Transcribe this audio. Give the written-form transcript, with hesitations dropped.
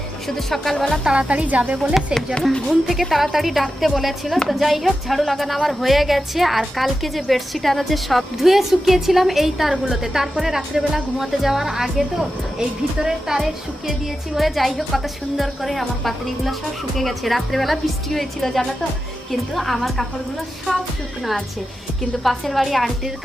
শুধু সকালবেলা তাড়াতাড়ি যাবে বলে সেই জন্য ঘুম থেকে তাড়াতাড়ি ডাকতে বলেছিল। তো যাই হোক, ঝাড়ু লাগানো আমার হয়ে গেছে। আর কালকে যে বেডশিট আর যে সব ধুয়ে শুকিয়েছিলাম এই তারগুলোতে, তারপরে রাত্রেবেলা ঘুমাতে যাওয়ার আগে তো এই ভিতরের তারে শুকিয়ে দিয়েছি বলে যাই হোক কত সুন্দর করে আমার পাতনিগুলো সব শুকিয়ে গেছে। রাত্রেবেলা বৃষ্টি হয়েছিল জানো তো, কিন্তু আমার কাপড়গুলো সব শুকনো আছে। কিন্তু পাশের বাড়ি আন্টির